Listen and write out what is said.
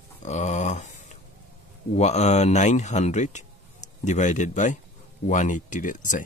900 divided by 180 যায়।